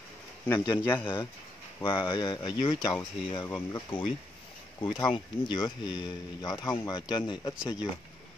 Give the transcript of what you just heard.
Nằm trên giá thể và ở dưới chậu thì gồm có củi thông, đến giữa thì vỏ thông và trên thì ít xe dừa.